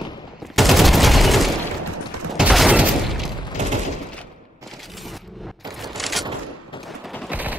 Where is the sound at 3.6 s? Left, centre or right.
Right.